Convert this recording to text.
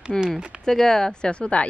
这个小苏打。